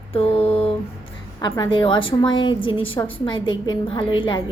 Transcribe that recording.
তো আপনাদের অসময়ে জিনিস সবসময় দেখবেন ভালোই লাগে।